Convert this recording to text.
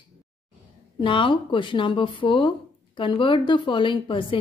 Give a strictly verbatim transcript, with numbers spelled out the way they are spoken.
Now question number four. Convert the following percentage.